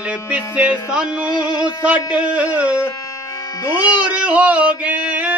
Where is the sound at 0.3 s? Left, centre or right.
Centre.